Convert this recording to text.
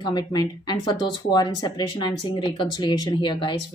Commitment. And for those who are in separation, I'm seeing reconciliation here, guys.